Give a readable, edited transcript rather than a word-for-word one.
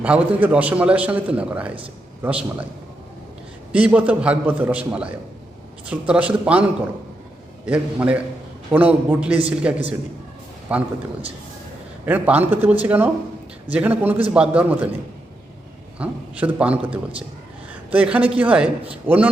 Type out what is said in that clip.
ভাগবতকে রসমালাইয়ের সঙ্গে তুলনা করা হয়েছে। রসমালাই, পিবত ভাগবত রসমালাই, তোরা শুধু পান করো, এর মানে কোনো গুটলি সিল্কা কিছু নেই, পান করতে বলছে। এখানে পান করতে বলছে কেন? যেখানে কোনো কিছু বাদ দেওয়ার মতো নেই, হ্যাঁ, শুধু পান করতে বলছে। তো এখানে কি হয়, অন্য।